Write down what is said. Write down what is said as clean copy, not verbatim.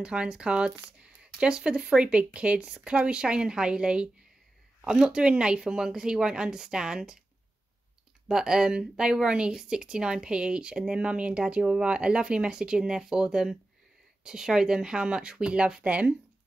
Valentine's cards, just for the three big kids, Chloe, Shane and Hayley. I'm not doing Nathan one because he won't understand. But they were only 69p each, and then Mummy and Daddy will write a lovely message in there for them to show them how much we love them.